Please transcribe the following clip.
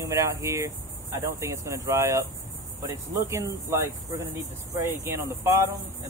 Humid out here. I don't think it's gonna dry up, but it's looking like we're gonna need to spray again on the bottom.